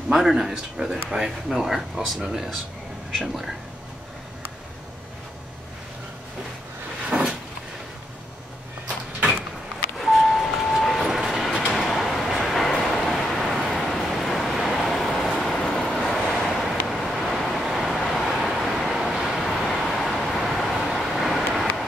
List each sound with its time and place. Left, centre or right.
0.1 s speech: centre
2.1 s speech: centre
7.1 s vehicle: centre
8.8 s a sound: right
9.9 s train: centre
11.7 s vehicle: centre
17.9 s vehicle: centre
18.2 s vehicle: centre